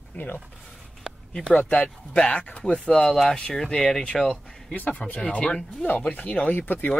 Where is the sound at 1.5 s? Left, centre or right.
Left.